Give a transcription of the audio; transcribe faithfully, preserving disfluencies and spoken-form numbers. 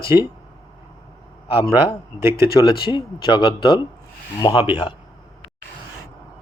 আমরা দেখতে চলেছি জগদ্দল মহাবিহার।